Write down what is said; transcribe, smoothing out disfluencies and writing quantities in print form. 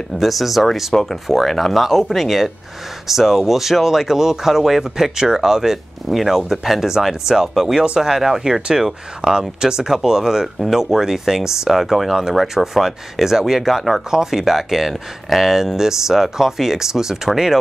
This is already spoken for, and I'm not opening it, so we'll show like a little cutaway of a picture of it, you know, the pen design itself. But we also had out here too, just a couple of other noteworthy things going on the retro front is that we had gotten our coffee back in, and this coffee exclusive tornado.